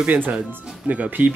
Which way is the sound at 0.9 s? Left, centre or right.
Right.